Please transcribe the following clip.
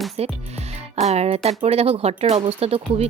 Set. আর তারপরে দেখো ঘরটার অবস্থা তো খুবই।